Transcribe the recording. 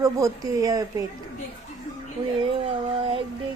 ভর্তি হয়ে যাবে পেট। ওরে বাবা, এক।